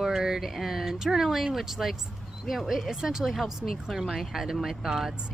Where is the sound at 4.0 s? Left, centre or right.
Centre.